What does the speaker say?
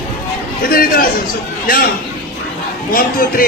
इधर, इधर आ जाओ सब। यहाँ। One, two, three.